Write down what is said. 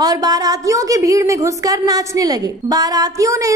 और बारातियों की भीड़ में घुसकर नाचने लगे। बारातियों ने